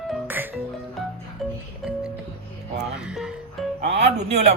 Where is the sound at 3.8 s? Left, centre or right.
Right.